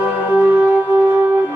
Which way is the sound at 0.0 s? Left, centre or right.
Right.